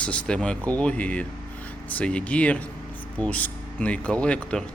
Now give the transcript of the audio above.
Система екології. Це ЄГІР, впускний колектор.